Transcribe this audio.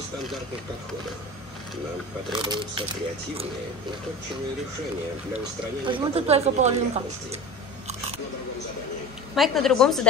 Стандартных подходов. Нам потребуются креативные, находчивые решения для устранения Почему тут только половинка? Майк на другом задании.